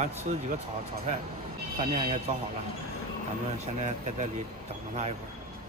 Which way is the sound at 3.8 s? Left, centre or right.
Right.